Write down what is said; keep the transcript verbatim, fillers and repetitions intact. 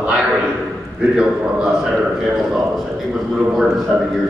Larry video from uh, Senator Campbell's office. I think it was a little more than seven years.